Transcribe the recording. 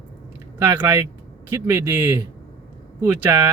ถ้าใครคิดไม่ดี พูดจา